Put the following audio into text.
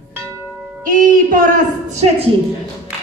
I po raz trzeci.